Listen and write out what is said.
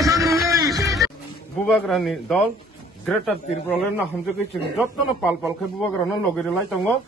Bubagrani dol Greater Tipraland no hamjagwi chwng jotono pal pal khe Bubagrano logi rwlai tongo.